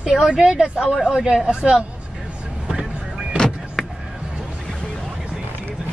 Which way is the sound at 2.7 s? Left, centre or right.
Centre.